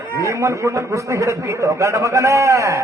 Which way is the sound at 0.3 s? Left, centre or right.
Right.